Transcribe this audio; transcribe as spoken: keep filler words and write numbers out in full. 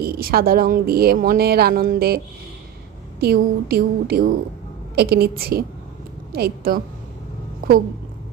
সাদা রং দিয়ে মনের আনন্দে টিউ টিউ টিউ এঁকে নিচ্ছি। এই তো খুব।